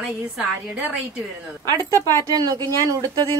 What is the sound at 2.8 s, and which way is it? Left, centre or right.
Speech, right.